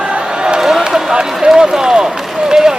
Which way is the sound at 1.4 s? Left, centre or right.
Right.